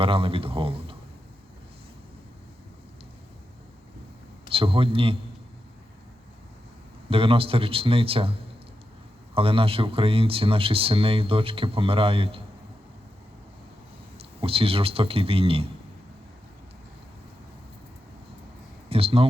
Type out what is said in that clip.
Вмирали від голоду. Сьогодні 90-та річниця, але наші українці, наші сини і дочки помирають у цій жорстокій війні. І знову.